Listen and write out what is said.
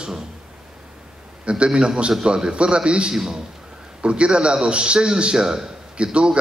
En términos conceptuales. Fue rapidísimo, porque era la docencia que tuvo que